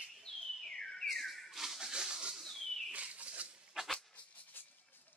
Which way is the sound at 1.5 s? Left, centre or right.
Centre.